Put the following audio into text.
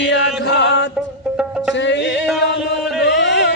আঘাত সেই অনলে।